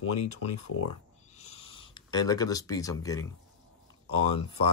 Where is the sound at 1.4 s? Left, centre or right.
Centre.